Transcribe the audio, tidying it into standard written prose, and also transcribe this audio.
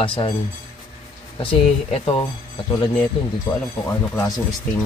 Kasi ito, katulad nito, hindi ko alam kung ano klaseng stain.